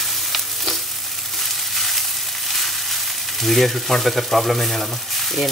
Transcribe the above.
Video shoot ಮಾಡ್ಬೇಕಾದ್ರೆ problem ಏನು ಹೇಳಮ್ಮ?